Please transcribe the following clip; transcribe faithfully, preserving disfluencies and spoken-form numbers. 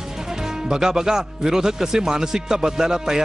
बघा बघा, विरोधक कसे मानसिकता बदलायला तयार.